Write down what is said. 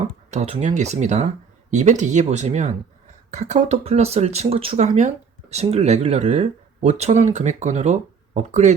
더 중요한 게 있습니다. 이벤트 2에 보시면 카카오톡 플러스를 친구 추가하면 싱글 레귤러를 5,000원 금액권으로 업그레이드.